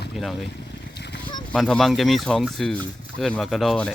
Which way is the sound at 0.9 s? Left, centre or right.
Left.